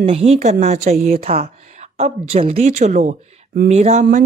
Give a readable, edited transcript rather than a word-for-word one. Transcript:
नहीं करना चाहिए था। अब जल्दी चलो, मेरा मन।